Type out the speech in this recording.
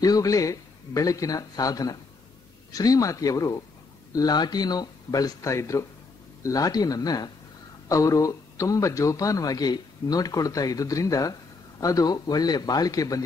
ಇವುಗಳೇ ಬೆಳಕಿನ ಸಾಧನ. ಶ್ರೀಮಾತಿಯವರು ಲಾಟೀನು ಬಳಸ್ತಾ ಇದ್ರು. ಲಾಟೀನನ್ನ ಅವರು ತುಂಬಾ ಜೋಪಾನವಾಗಿ ನೋಡ್ಕೊಳ್ತಾ ಇದ್ದುದರಿಂದ ಅದು ಒಳ್ಳೆ ಬಾಳಿಕೆ ಬಂದಿತ್ತು.